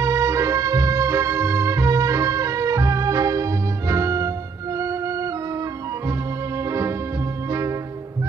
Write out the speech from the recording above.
(no speech)